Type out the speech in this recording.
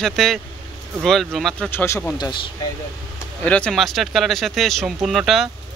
সাথে royal blue মাত্র 650। এটা হচ্ছে মাস্টার্ড কালারের সাথে সম্পূর্ণটা।